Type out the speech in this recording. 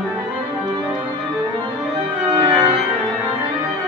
(no speech)